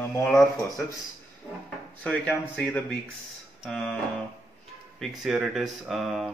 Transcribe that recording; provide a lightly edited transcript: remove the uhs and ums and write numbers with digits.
Molar forceps. So you can see the beaks. Beaks here it is.